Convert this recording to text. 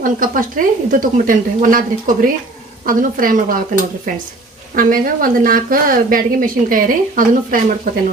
ಒಂದು ಕಪ್ ಅಷ್ಟು ರೀ ಇದು ತೊಗೊಂಬಿಟ್ಟೇನಿ ರೀ, ಒಣಾದ್ರಿ ಕೊಬ್ಬರಿ, ಅದನ್ನು ಫ್ರೈ ಮಾಡ್ಕೊಳತ್ತೆ ನೋಡ್ರಿ ಫ್ರೆಂಡ್ಸ್. ಆಮ್ಯಾಗ ಒಂದು 4 ಬ್ಯಾಡಗಿ ಮೆಣಸಿನ್ಕಾಯಿ ರೀ, ಅದನ್ನು ಫ್ರೈ ಮಾಡ್ಕೋತೇನೆ.